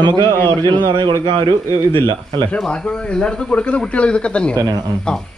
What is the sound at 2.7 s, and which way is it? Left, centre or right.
Speech, left.